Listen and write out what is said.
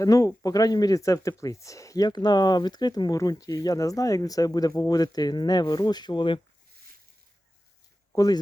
Ну, по крайній мірі, це в теплиці. Як на відкритому ґрунті, я не знаю, як він себе буде поводити, не вирощували. Колись.